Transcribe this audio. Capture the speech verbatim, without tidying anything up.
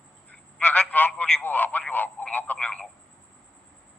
เมื่อคันสองตัวนี้บ่ออกมันจะออกศูนย์หกกับหนึ่งหก